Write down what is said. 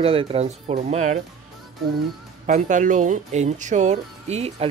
De transformar un pantalón en short y al